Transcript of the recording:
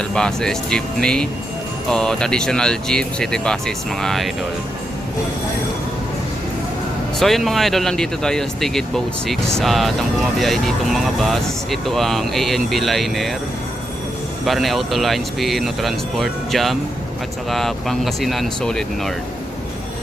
Buses, jeepney o traditional jeep, city buses mga idol. So ayun mga idol, nandito tayo sa Ticket Boat 6 at ang bumabiyahe ditong mga bus, ito ang ANB Liner, Barney Auto Lines, PNO Transport, Jam at saka Pangasinan Solid North.